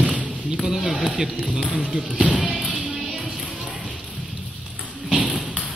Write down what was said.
Не подавай в ракетку туда, она там ждет уже.